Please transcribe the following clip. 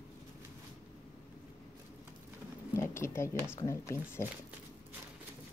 Y aquí te ayudas con el pincel.